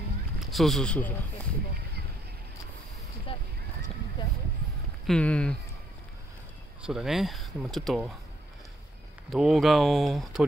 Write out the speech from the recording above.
そうそうそうそう。 Festival. Is that that way? うん、そうだね。でも、ちょっと動画を撮。